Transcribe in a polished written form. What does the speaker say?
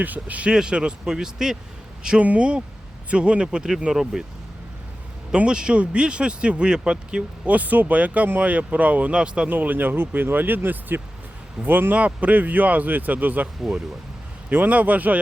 Більш ширше розповісти, чому цього не потрібно робити. Тому що в більшості випадків особа, яка має право на встановлення групи інвалідності, вона прив'язується до захворювань. І вона вважає,